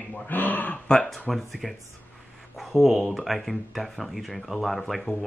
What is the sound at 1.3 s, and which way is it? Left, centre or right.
Speech, centre.